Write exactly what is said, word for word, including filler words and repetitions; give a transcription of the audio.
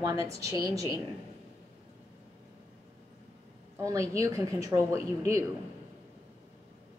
One that's changing. Only you can control what you do.